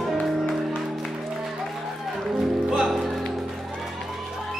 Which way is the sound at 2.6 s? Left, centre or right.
Centre.